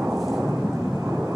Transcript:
(no speech)